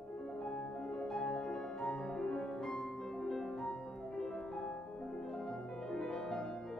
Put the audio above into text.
(no speech)